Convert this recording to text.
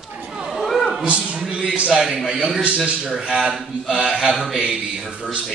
This was really exciting. My younger sister had her baby, her first baby.